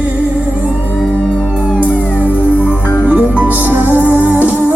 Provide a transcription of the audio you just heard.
อย่างฉัน